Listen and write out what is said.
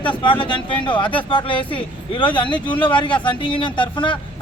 స్పాట్లో చనిపోయిండో అదే స్పాట్లో వేసి ఈరోజు అన్ని జూన్ల వారిగా సెంట్రింగ్ యూనియన్ తరఫున.